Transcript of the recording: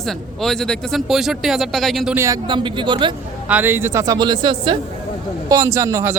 ওই যে দেখতেছেন 65,000 টাকায় কিন্তু উনি একদম বিক্রি করবে। আর এই যে চাচা বলেছে হচ্ছে 55,000।